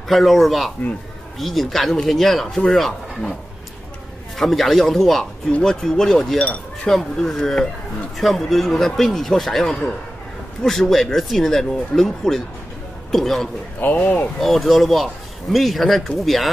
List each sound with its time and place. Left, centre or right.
0.1 s speech: centre
4.4 s speech: centre
6.3 s speech: left
6.9 s speech: centre
13.7 s speech: left
14.4 s speech: centre